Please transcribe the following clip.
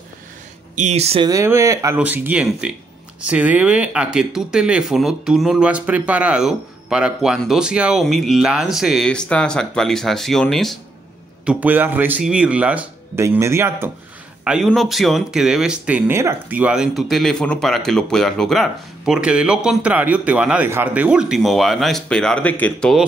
Y se debe a lo siguiente, se debe a que tu teléfono tú no lo has preparado para cuando Xiaomi lance estas actualizaciones, tú puedas recibirlas de inmediato. Hay una opción que debes tener activada en tu teléfono para que lo puedas lograr, porque de lo contrario te van a dejar de último, van a esperar de que todo